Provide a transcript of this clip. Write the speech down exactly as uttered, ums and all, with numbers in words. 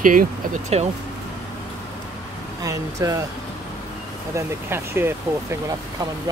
Queue at the till, and, uh, and then the cashier, poor thing, will have to come and